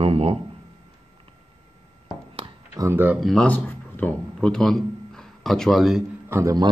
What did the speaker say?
No more. And the mass of proton actually, and the mass.